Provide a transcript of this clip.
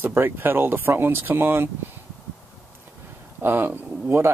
The brake pedal, the front ones come on. What